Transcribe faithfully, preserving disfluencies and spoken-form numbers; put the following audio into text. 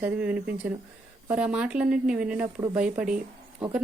చదివి వినిపించెను. వారు ఆ మాటలన్నింటినీ వినినప్పుడు భయపడి ఒకరి.